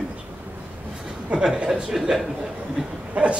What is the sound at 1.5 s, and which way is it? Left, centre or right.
Speech, centre.